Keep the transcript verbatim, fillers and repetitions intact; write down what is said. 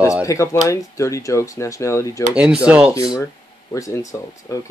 There's pickup lines, dirty jokes, nationality jokes, insults. Dark humor. Where's insults? Okay.